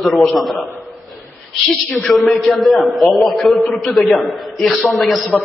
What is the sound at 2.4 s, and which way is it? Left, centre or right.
A man's voice, centre.